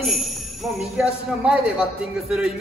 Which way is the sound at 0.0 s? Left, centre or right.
Centre.